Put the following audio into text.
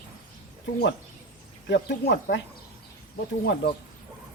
ทุกงวด เกือบทุกงวดไป บ่ทุกงวดดอก